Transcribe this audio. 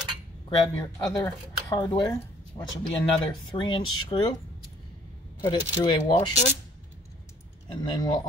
Grab your other hardware, which will be another 3-inch screw. Put it through a washer, and then we'll